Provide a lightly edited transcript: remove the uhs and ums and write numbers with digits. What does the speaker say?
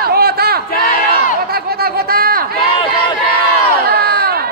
国大加油！国大国大国大！加油加油！